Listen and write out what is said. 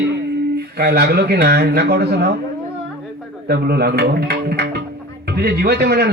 काय लागलो की नाही ना? कोणाचं नाव तबलो लागलो तुझ्या जीवाच्या मनात.